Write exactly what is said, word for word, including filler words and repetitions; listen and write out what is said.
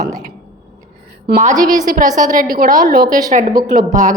మాజీ వీసీ ప్రసాద్ రెడ్డి కూడా లోకేష్ రెడ్ బుక్లో భాగం.